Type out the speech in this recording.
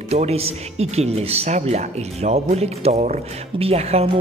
Lectores y quien les habla, el Lobo Lector, viajamos.